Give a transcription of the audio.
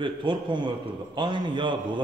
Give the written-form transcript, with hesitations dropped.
Ve tork konvertörde aynı yağ.